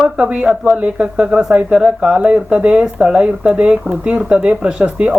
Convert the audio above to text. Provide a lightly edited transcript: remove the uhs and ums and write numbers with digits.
ಕವಿ ಅಥವಾ ಲೇಖಕರ ಸಾಹಿತ್ಯರ ಕಾಲ ಇರ್ತದೆ, ಸ್ಥಳ ಇರ್ತದೆ, ಕೃತಿ ಇರ್ತದೆ, ಪ್ರಶಸ್ತಿ.